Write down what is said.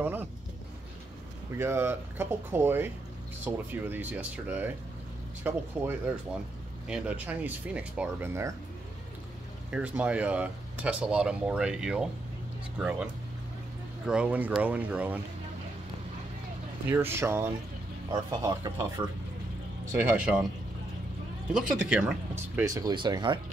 Going on? We got a couple koi. Sold a few of these yesterday. There's a couple koi. There's one. And a Chinese phoenix barb in there. Here's my Tessellata moray eel. It's growing. Growing, growing, growing. Here's Sean, our Fahaka puffer. Say hi, Sean. He looks at the camera. It's basically saying hi.